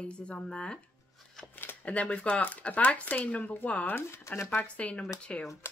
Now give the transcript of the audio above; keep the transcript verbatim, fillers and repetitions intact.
Daisies on there. And then we've got a bag saying number one and a bag saying number two.